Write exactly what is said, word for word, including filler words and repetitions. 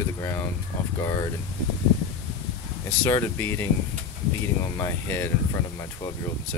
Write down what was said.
The ground off guard and, and started beating, beating on my head in front of my twelve-year-old and